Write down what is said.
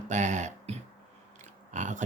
แต่ เขา